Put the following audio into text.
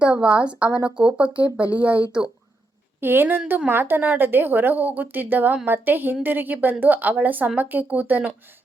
Was ಅವನ ಕೋಪಕ್ಕೆ ಬಲಿಯಾಯಿತು. ಏನೊಂದೂ ಮಾತನಾಡದೆ ಹೊರಹೋಗುತ್ತಿದ್ದವ ಮತ್ತೆ ಹಿಂದಿರುಗಿ ಬಂದು ಅವಳ ಸಮಕ್ಕೆ ಕೂತನು.